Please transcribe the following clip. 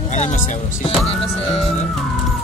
Anem a seure, sí. Anem a seure.